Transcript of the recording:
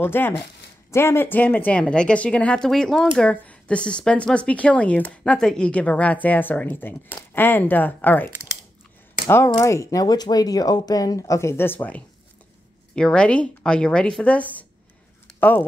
Well, damn it. Damn it, damn it, damn it. I guess you're going to have to wait longer. The suspense must be killing you. Not that you give a rat's ass or anything. And, all right. All right. Now, which way do you open? Okay, this way. You ready? Are you ready for this? Oh,